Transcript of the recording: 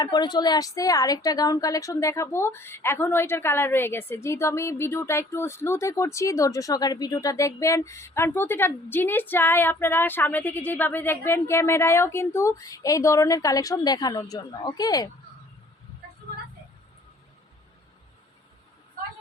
তারপরে চলে আসছে আরেকটা গাউন কালেকশন দেখাবো। এখনও এটার কালার রয়ে গেছে, যেহেতু আমি ভিডিওটা একটু স্লোতে করছি, ধৈর্য সহকারে ভিডিওটা দেখবেন, কারণ প্রতিটা জিনিস চাই আপনারা সামনে থেকে যেভাবে দেখবেন, ক্যামেরায়ও কিন্তু এই ধরনের কালেকশন দেখানোর জন্য। ওকে।